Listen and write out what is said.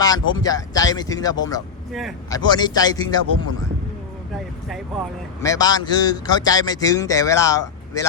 บ้านผมจะใจไม่ถึงเท่าผมหรอก เนี่ย ไอ้พวกนี้ใจถึงเท่าผมหมดว่ะ โอ้ได้ใจพอเลย แม่บ้านคือเขาใจไม่ถึงแต่เวลา